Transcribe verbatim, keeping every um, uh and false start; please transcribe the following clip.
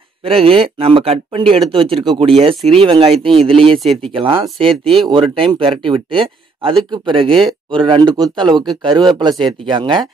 பிறகு நம்ம கட் பண்ணி எடுத்து வச்சிருக்கக்கூடிய சிறிய வெங்காயத்தையும் இதுலேயே சேர்த்திக்கலாம். சேர்த்தி ஒரு டைம் பெரட்டி விட்டு அதுக்கு பிறகு ஒரு ரெண்டு கொத்து அளவுக்கு கருவேப்பிலை சேர்த்திக்காங்க.